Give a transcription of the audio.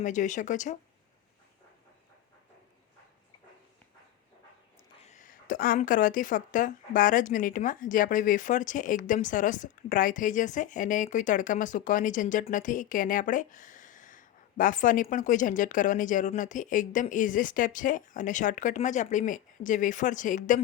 તમે જોઈ શકો છો. તો આમ કરવાથી ફક્ત 12 જ મિનિટમાં જે આપણી વેફર છે એકદમ સરસ ડ્રાય થઈ જશે. એને કોઈ તડકામાં સુકવવાની ઝંઝટ નથી કે એને આપણે બાફવાની પણ કોઈ ઝંઝટ કરવાની જરૂર નથી. એકદમ ઇઝી સ્ટેપ છે અને શોર્ટકટમાં જ આપણી જે વેફર છે એકદમ.